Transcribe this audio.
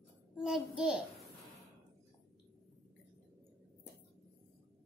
Nade.